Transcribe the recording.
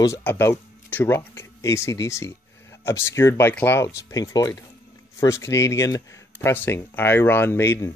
About to Rock, AC/DC. Obscured by Clouds, Pink Floyd. First Canadian Pressing, Iron Maiden.